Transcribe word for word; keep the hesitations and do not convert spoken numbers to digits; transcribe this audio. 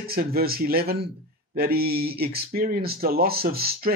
And verse eleven, that he experienced a loss of strength.